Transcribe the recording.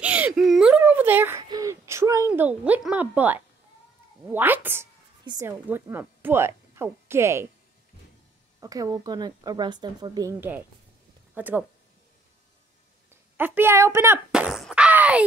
Murderer over there trying to lick my butt. What? He said, lick my butt. How gay. Okay, we're gonna arrest him for being gay. Let's go. FBI, open up! Hey!